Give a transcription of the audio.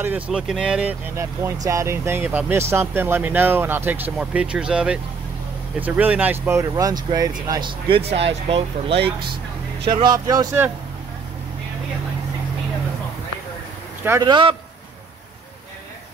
That's looking at it and that points out anything. If I missed something, let me know and I'll take some more pictures of it. It's a really nice boat. It runs great. It's a nice, good-sized boat for lakes. Shut it off, Joseph. Start it up.